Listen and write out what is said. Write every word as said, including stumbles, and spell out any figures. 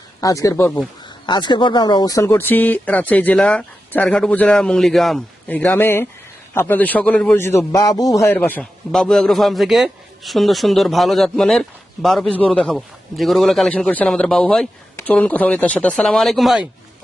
আজকের পর্ব। আজকের পর্বে আমরা অবস্থান করছি রাজশাহী জেলা, চারঘাট উপজেলা, মুংলি গ্রাম। এই গ্রামে আপনাদের সকলের পরিচিত বাবু ভাইয়ের বাসা, বাবু অ্যাগ্রো ফার্ম থেকে সুন্দর সুন্দর ভালো জাতমানের বারো পিস গরু দেখাবো, যে গরুগুলো কালেকশন করছেন আমাদের বাবু ভাই। চলুন কথা বলি তার সাথে। আসসালামু আলাইকুম ভাই।